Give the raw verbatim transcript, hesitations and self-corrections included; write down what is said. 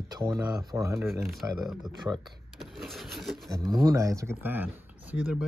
Tona four hundred inside the, the truck. And Moon Eyes, look at that. See there, buddy?